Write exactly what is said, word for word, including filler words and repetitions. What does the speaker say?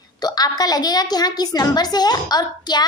तो आपका लगेगा कि हाँ किस नंबर से है और क्या।